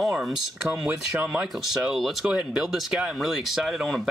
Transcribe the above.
arms come with Shawn Michaels. So let's go ahead and build this guy. I'm really excited. I want to